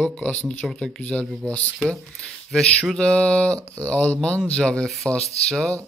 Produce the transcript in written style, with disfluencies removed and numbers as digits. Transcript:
Aslında çok da güzel bir baskı. Ve şu da Almanca ve Farsça.